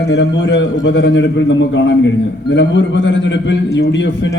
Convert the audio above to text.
നിലമ്പൂർ ഉപതെരഞ്ഞെടുപ്പിൽ നമുക്ക് കാണാൻ കഴിഞ്ഞത്. നിലമ്പൂർ ഉപതെരഞ്ഞെടുപ്പിൽ UDFന്